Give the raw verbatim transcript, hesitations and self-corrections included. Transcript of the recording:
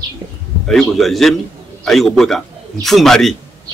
Ayi kozwa zemi, ayi kobota Mfu Marie.